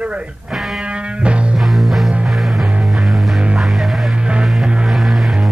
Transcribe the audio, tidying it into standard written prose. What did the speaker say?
Ready.